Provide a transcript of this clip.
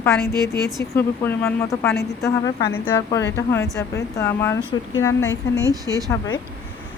পানি দিয়ে দিয়েছি, খুবই পরিমাণ মতো পানি দিতে হবে। পানি দেওয়ার পর এটা হয়ে যাবে। তো আমার শুটকি রান্না এখানেই শেষ হবে।